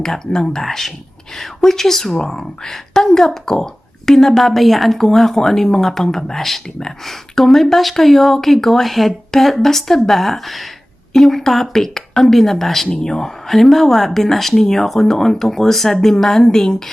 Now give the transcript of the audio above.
Ng bashing. Which is wrong. Tanggap ko. Pinababayaan ko nga kung ano yung mga pangbabash, di ba? Kung may bash kayo, okay, go ahead. Basta ba yung topic ang binabash ninyo. Halimbawa, binash ninyo ako noon tungkol sa demanding.